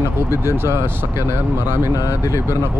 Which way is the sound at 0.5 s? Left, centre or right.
Right.